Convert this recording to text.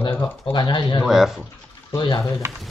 再扣，我感觉还行。用 F。拖一下，拖一下。